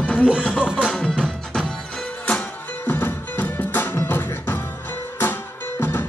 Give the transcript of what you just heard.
Whoa. Okay.